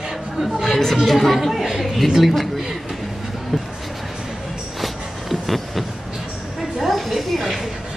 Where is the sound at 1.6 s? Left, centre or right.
Centre.